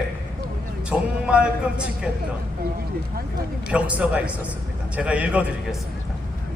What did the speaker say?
정말 끔찍했던 벽서가 있었습니다. 제가 읽어드리겠습니다.